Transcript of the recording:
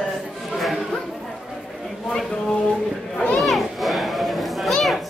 Where?